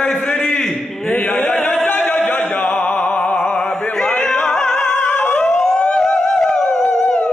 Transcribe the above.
Hey Freddy! Ja, ja, ja, ja, ja, ja, ja.